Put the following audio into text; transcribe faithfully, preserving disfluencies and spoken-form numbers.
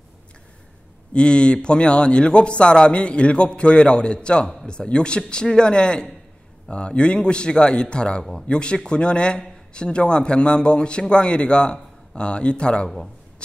이 보면 일곱 사람이 일곱 교회라고 그랬죠. 그래서 육십칠 년에 유인구 씨가 이탈하고 육십구 년에 신종환, 백만봉, 신광일이가 이탈하고.